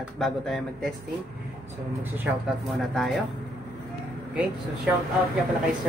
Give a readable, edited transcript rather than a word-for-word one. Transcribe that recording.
At bago tayo mag-testing, so magsi-shoutout muna tayo. Okay, so shoutout nga pala kay Sir.